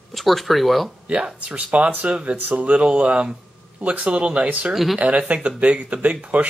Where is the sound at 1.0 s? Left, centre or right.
Right.